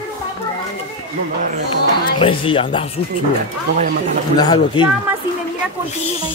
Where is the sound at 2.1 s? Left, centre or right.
Centre.